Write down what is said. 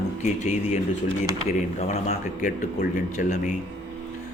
முக்கிய செய்தி என்று சொல்லியிருக்கிறேன். கவனமாக கேட்டுக்கொள் என் செல்லமே.